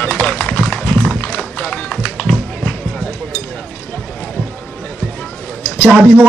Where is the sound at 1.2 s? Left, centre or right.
Left.